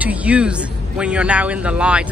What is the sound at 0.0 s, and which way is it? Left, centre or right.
Speech, centre.